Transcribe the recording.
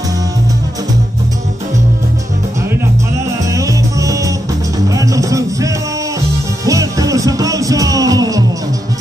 A ver las palabras de hombro, Carlos Saucedo, fuerte los aplausos.